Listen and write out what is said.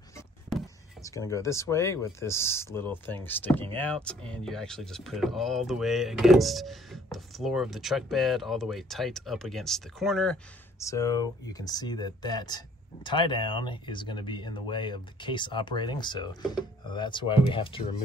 It's gonna go this way with this little thing sticking out, and you actually just put it all the way against the floor of the truck bed, all the way tight up against the corner. So you can see that that tie down is gonna be in the way of the case operating. So that's why we have to remove.